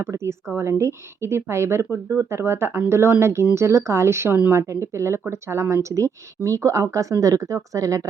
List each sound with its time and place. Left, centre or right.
0.0 s speech: right
4.3 s speech: centre
4.5 s speech: right